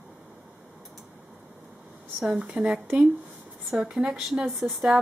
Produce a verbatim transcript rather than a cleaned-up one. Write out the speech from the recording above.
So I'm connecting. So a connection is established.